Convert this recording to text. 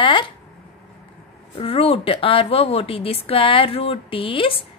Root, R-O-O-T, the square root is